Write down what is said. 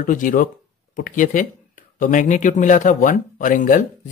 to 0 put किए थे तो मैग्नीट्यूड मिला था 1 और एंगल।